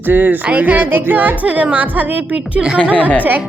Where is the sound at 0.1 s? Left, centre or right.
Right.